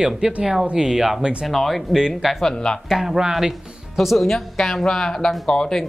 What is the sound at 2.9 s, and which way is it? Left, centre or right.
Speech, centre.